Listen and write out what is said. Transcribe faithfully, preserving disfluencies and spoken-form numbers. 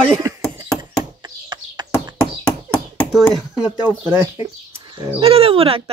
Tô errando até o prego. É, Mas cadê o buraco?